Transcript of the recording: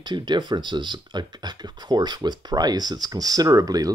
Two differences, of course, with price, it's considerably